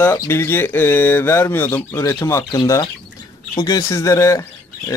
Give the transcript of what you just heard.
Bilgi vermiyordum üretim hakkında. Bugün sizlere